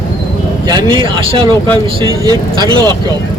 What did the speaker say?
यांनी अशा लोकांविषयी एक चांगलं वाक्य वापरलं.